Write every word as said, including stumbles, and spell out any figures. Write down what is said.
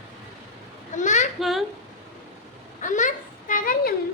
അമ്മ. ആ. അമ്മ, കടലും.